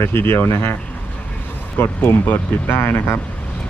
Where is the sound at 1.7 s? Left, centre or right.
Left.